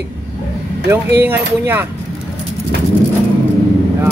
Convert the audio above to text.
Yung ingay po niya.